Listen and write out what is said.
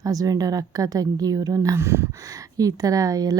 Husband ಅವ್ರ ಅಕ್ಕ ತಂಗಿಯವರು ನಮ್ಮ ಈ ಥರ ಎಲ್ಲ.